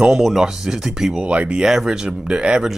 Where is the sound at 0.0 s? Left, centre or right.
Centre.